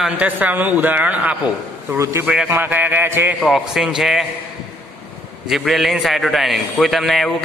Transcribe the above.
અંતઃસ્ત્રાવનું ઉદાહરણ આપો. તો વૃદ્ધિ પ્રેરકમાં કયા કયા છે? તો ઓક્સિન છે, જિબ્રેલિન, સાયટોકાઇનિન. કોઈ તમને એવું